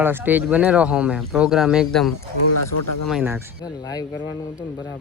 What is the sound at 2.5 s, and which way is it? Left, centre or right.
Speech, left.